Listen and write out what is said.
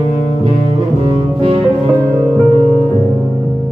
(no speech)